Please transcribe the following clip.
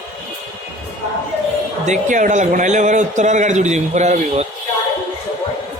দেখিয়া ওটা লাগবো, নাইলে পরে উত্তরার গাড়ি জুড়ে দিব, পরে আর বিপদ।